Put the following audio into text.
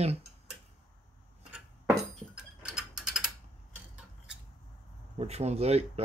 Which one's 8?